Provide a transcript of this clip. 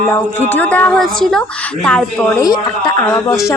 Long video দেওয়া হয়েছিল। তারপরেই একটা অমাবস্যা।